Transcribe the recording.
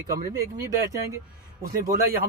कमरे में एक में बैठ जाएंगे। उसने बोला ये हम।